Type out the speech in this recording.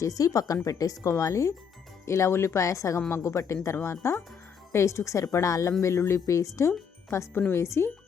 చేసి పక్కన పెట్టేసుకోవాలి. ఇలా ఉల్లిపాయ సగం మగ్గు పట్టిన తర్వాత టేస్ట్కి సరిపడా అల్లం వెల్లుల్లి పేస్ట్, పసుపును వేసి.